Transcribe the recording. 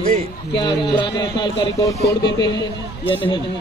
क्या पुराने साल का रिकॉर्ड तोड़ देते हैं या नहीं।